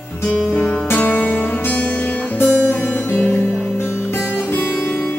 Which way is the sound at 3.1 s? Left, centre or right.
Left.